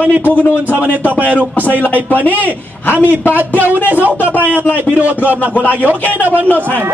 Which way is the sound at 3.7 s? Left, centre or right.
Left.